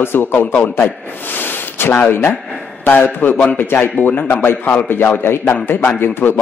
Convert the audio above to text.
សួរកូនកូនតិចឆ្លើយណា តើធ្វើបុណ្យបច្ច័យ4ហ្នឹងដើម្បីផលប្រយោជន៍អីដឹងទេ? បានយើងធ្វើ។